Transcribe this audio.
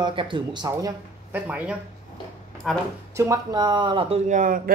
Kẹp thử mũi 6 nhá, test máy nhá. À đâu, trước mắt là tôi đây.